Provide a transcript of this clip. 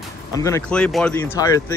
I'm gonna clay bar the entire thing.